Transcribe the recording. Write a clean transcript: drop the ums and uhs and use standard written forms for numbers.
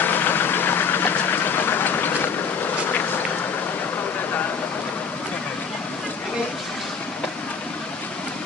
(no speech)